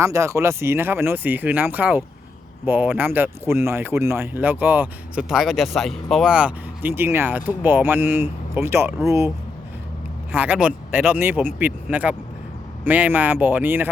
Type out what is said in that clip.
ำจะคนละสีนะครับอันนู้นสีคือน้ำเข้า บ่อน้ำจะขุ่นหน่อยขุ่นหน่อย แล้วก็สุดท้ายก็จะใสเพราะว่าจริงๆเนี่ยทุกบ่อมันผมเจาะรู หากันหมด แต่รอบนี้ผมปิดนะครับ ไม่ให้มาบ่อนี้นะครับ